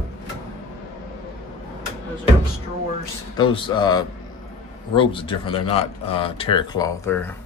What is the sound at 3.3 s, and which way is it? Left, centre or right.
Speech, centre.